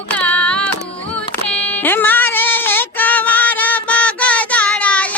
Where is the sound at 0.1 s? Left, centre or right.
Centre.